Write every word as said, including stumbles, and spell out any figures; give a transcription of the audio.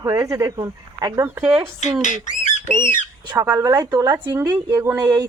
হয়েছে দেখুন, একদম ফ্রেশ চিংড়ি, এই সকালবেলায় তোলা চিংড়ি। এগুনে এই।